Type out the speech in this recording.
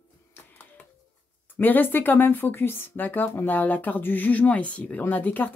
Mais restez quand même focus, d'accord? On a la carte du jugement ici. On a des cartes.